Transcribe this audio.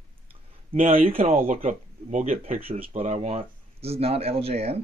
No, you can all look up. We'll get pictures, but I want... This is not LJN?